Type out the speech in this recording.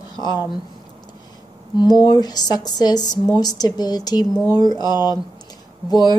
More success, more stability, more work.